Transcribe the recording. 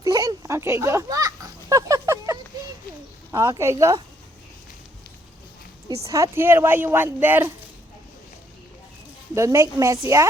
Clean? Okay, go. Okay, go. It's hot here. Why you want there? Don't make mess, yeah?